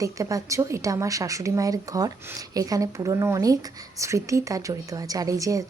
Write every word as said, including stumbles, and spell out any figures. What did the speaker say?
দেখতে পাচ্ছ, এটা আমার শাশুড়ি মায়ের ঘর। এখানে পুরনো অনেক স্মৃতি তার জড়িত আছে। আর এই যে।